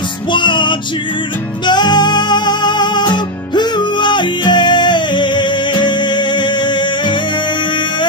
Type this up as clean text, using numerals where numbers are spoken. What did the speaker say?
Just want you to know who I am.